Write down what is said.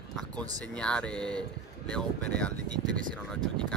A consegnare le opere alle ditte che si erano aggiudicate.